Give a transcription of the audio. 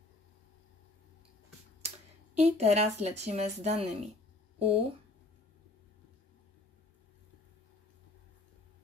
I teraz lecimy z danymi. U.